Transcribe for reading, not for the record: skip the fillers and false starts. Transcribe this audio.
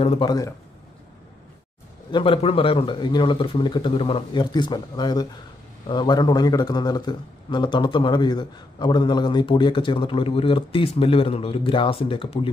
ഞാനൊന്ന് പറഞ്ഞുതരാം. ഞാൻ പലപ്പോഴും പറയാറുണ്ട്, ഇങ്ങനെയുള്ള പെർഫ്യൂമിന് കിട്ടുന്ന ഒരു മണം എർത്തി സ്മെൽ, അതായത് വരണ്ടുണങ്ങി കിടക്കുന്ന നിലത്ത് നല്ല തണുത്ത മഴ പെയ്ത് അവിടെ നിന്നിളകുന്ന ഈ പൊടിയൊക്കെ ചേർന്നിട്ടുള്ള ഒരു എർത്തി സ്മെല്ല് വരുന്നുണ്ട്, ഒരു ഗ്രാസിന്റെ ഒക്കെ പുല്ലിന്റെ.